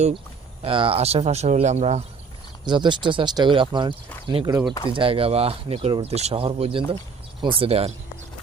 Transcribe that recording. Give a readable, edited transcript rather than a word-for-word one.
আশেপাশে হলে আমরা যথেষ্ট চেষ্টা করি আপনার নিকটবর্তী জায়গা বা নিকটবর্তী শহর পর্যন্ত পৌঁছে দেওয়ার।